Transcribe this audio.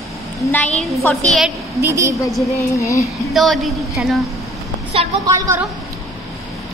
9:48 दीदी। बज रहे हैं। तो दीदी, चलो, सर को कॉल करो।